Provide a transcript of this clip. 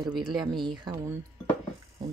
Servirle a mi hija un